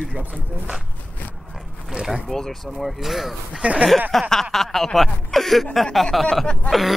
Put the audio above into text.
You drop something? Did I? Balls are somewhere here. What?